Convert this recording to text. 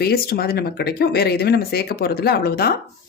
Paste மாதிரி நமக்கு கிடைக்கும். வேறு எதுவுமே நம்ம சேர்க்க போகிறதில்ல, அவ்வளவுதான்.